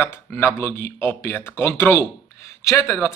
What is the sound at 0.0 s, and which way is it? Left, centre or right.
Speech, left.